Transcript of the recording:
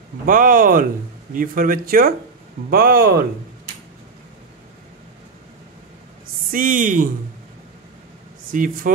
Ball. B for बच्चों ball. C, C for.